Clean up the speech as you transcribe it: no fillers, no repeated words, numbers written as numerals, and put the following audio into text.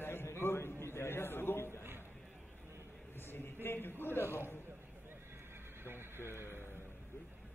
Bob était déjà second. Et c'est l'été du coup d'avant. Donc.